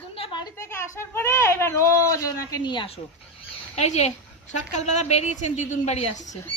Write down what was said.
বাড়ি থেকে আসার পরে এবার রোজ ওনাকে নিয়ে আসো। এই যে সকালবেলা বেরিয়েছেন, দিদুন বাড়ি আসছে।